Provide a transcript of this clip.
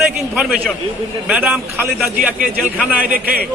অনেক information. Madam Khaleda জিয়াকে জেলখানায় রেখে।